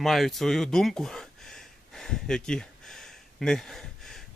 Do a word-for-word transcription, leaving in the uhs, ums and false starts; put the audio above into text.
Мають свою думку, які не.